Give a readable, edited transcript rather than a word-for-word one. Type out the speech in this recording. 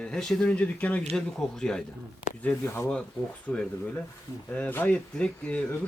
Her şeyden önce dükkana güzel bir koku yaydı. Güzel bir hava kokusu verdi böyle. Gayet direkt öbür